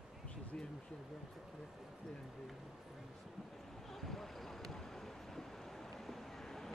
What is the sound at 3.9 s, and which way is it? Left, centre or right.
Boat, centre.